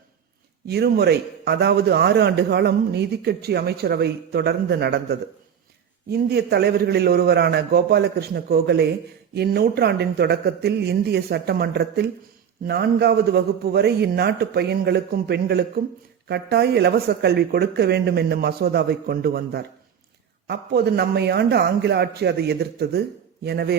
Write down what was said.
இருமுறை, அதாவது 6 ஆண்டு காலம் நீதிக்கட்சி அமைச்சரவை தொடர்ந்து நடந்தது. இந்திய தலைவர்களில் ஒருவரான கோபாலகிருஷ்ண கோகலே இந்நூற்றாண்டின் தொடக்கத்தில் இந்திய சட்டமன்றத்தில் 4வது வகுப்பு வரை இந்நாட்டு பையன்களுக்கும் பெண்களுக்கும் கட்டாய இலவச கல்வி கொடுக்க வேண்டும் என்னும் மசோதாவை கொண்டு வந்தார். அப்போது நம்மை ஆண்ட ஆங்கில ஆட்சி அதை எதிர்த்தது. எனவே